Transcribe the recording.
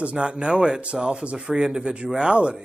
Does not know itself as a free individuality.